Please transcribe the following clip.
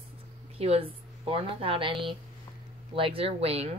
He was born without any legs or wings.